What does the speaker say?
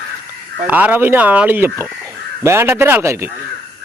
അറവിന് ആളില്ലപ്പോ, വേണ്ടത്ര ആൾക്കാർക്ക്.